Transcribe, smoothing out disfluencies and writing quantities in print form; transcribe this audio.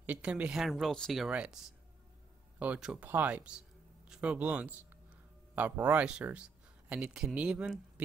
It can be hand-rolled cigarettes, or through pipes, through blunts, vaporizers, and it can even be